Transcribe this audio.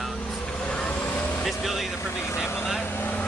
The corridor. This building is a perfect example of that.